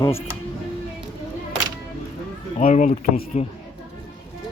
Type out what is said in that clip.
Tost. Ayvalık tostu.